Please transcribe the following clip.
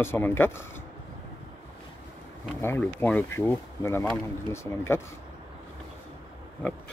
1924. Voilà, le point le plus haut de la Marne en 1924. Hop.